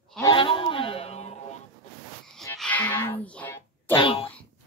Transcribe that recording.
Hello. How you doing?